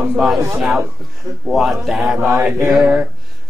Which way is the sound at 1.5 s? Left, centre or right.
Centre.